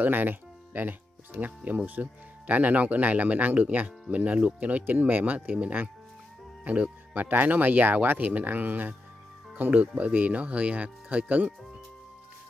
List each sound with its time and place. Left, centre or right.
0.0 s speech: right